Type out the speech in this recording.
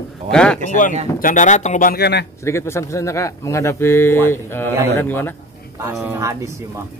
Kak, Tungguan, can daratang lobaan keneh. Sedikit pesan-pesannya, Kak, menghadapi Ramadan gimana? Pasti hadis sih mah.